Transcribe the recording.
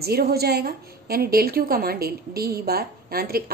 0 हो जाएगा, यानी डेल क्यू का मान del D E बार यांत्रिक।